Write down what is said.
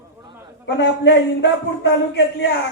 पण आपल्या इंदापूर तालुक्यातल्या.